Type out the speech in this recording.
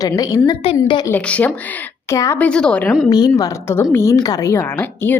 ഇന്നത്തെ എന്റെ ലക്ഷ്യം ക്യാബേജ് തോരനും മീൻ വറുത്തതും മീൻ കറിയുമാണ്. ഈ.